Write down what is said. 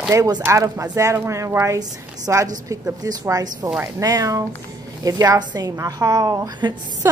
They was out of my Zatarain rice, so I just picked up this rice for right now. If y'all seen my haul,